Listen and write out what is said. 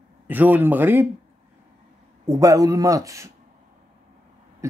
جاو المغرب وباعوا الماتش.